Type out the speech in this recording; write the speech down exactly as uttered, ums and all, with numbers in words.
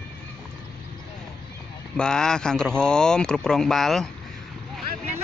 បាទខាងក្រហមគ្រប់គ្រងបាល់។